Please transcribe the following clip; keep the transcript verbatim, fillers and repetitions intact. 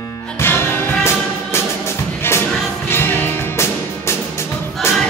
Another round of bullets hits my skin. We'll fly.